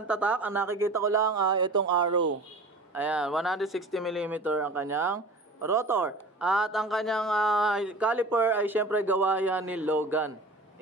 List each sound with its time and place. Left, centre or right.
0.1 s speech: centre
2.0 s speech: right
2.9 s speech: centre